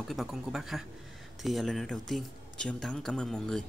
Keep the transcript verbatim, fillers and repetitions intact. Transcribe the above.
Quý bà con cô bác ha. Thì lời nói đầu tiên, cho em Thắng cảm ơn mọi người.